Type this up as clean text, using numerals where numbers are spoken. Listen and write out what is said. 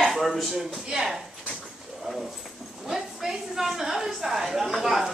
Refurbishing? Yeah. So I don't. What space is on the other side, on the bottom?